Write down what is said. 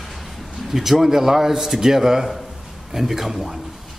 To join their lives together and become one.